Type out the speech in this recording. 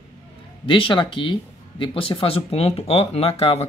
Deixa ela aqui, depois você faz o ponto, ó, na cava.